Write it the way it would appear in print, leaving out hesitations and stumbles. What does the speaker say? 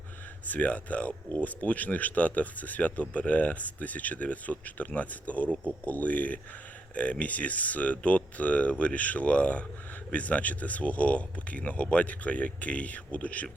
Свята. У Сполучених Штатах це свято бере з 1914 року, коли місіс Дот вирішила відзначити свого покійного батька, який, будучи в